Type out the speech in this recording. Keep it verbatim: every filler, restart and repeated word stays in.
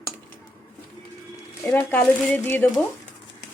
এবার কালো জিরে দিয়ে দেবো।